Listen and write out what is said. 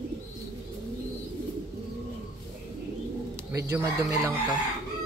Medyo madumi lang to.